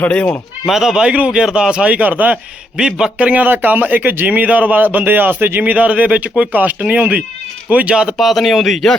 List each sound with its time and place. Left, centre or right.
0.1 s speech: left
0.6 s speech: centre; by 2.4 s right
2.7 s speech: centre
3.2 s speech: right
3.4 s a man's voice: right
5.7 s speech: right
6.5 s a man's voice: right
8.2 s speech: centre